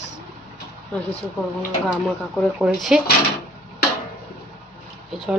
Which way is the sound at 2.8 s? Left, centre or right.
Centre.